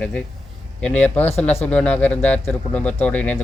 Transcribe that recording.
என்னுடைய பர்சனலாக சொல்லுவனாக இருந்தால் திருக்குடும்பத்தோடு இணைந்து.